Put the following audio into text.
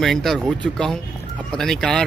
मैं इंटर हो चुका हूँ, अब पता नहीं कहाँ।